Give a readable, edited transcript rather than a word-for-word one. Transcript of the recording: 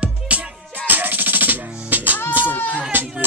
I'm so cocky.